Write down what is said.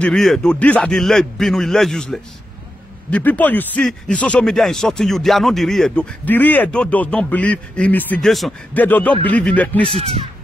The real Edo. These are the Ile Binu, Ile useless. The people you see in social media insulting you, they are not the real Edo. The real Edo does not believe in instigation. They do not believe in ethnicity.